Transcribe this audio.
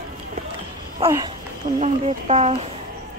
아, 돈 낭비했다.